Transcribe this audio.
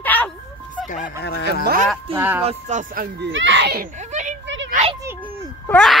Er mag dich, was das angeht. Nein, er will ihn vergewaltigen.